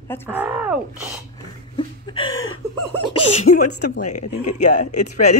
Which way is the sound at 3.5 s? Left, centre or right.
Left.